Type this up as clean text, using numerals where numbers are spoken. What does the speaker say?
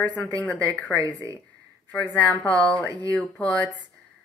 Person think that they're crazy. For example, you put